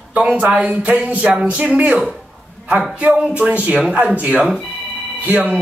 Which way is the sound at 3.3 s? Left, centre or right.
Right.